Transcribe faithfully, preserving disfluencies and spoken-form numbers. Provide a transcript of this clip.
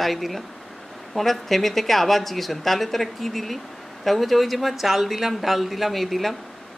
তাই দিলাম। ওরা থেমে থেকে আবার জিজ্ঞেস করেন, তাহলে তোরা কী দিলি? তা বলছে ওই যে মা চাল দিলাম, ডাল দিলাম, এই দিলাম।